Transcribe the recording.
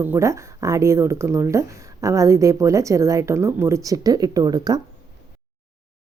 കൂടെ ആഡ് ചെയ്ത് കൊടുക്കുന്നുണ്ട്. അപ്പോൾ അത് ഇതേപോലെ ചെറുതായിട്ടൊന്ന് മുറിച്ചിട്ട് ഇട്ട് കൊടുക്കാം.